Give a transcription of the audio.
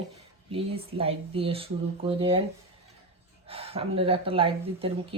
Please like দিয়ে শুরু করেন। আপনারা একটা লাইক দিতে কি।